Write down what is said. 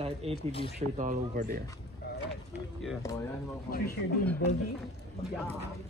ATV straight all over there. Yeah. You're doing buggy? Yeah.